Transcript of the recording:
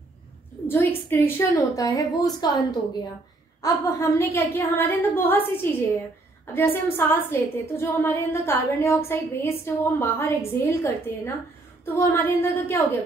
जो एक्सक्रीशन होता है वो उसका अंत हो गया। अब हमने क्या किया, हमारे अंदर बहुत सी चीजें हैं। अब जैसे हम सांस लेते हैं तो जो हमारे अंदर carbon dioxide waste है वो हम बाहर एक्सहेल करते हैं ना, तो वो हमारे अंदर का क्या हो गया?